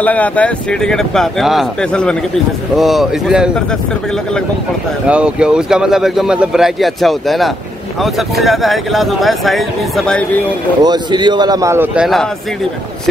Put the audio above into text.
अलग आता है, सीडी के डब्बे आते हैं स्पेशल बन के पीछे से। ओ, इसलिए 70 से 80 रुपए किलो के लगभग पड़ता है। हाँ, ओके, उसका मतलब एकदम मतलब वैरायटी अच्छा होता है ना। हाँ, वो सबसे ज्यादा हाई क्लास होता है, साइज भी, सफाई भी, और वो सीढ़ियों वाला माल होता है ना। हाँ, सीढ़ी में।